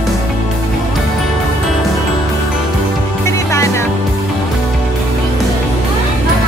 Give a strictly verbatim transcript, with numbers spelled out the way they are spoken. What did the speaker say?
Tana.